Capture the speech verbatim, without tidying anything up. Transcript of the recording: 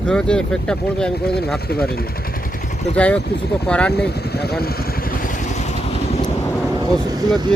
যে এফেক্টটা পড়বে আমি কোনোদিন ভাবতে পারিনি। তো যাই হোক, কিছু তো করার নেই, এখন ওষুধগুলো দিয়ে।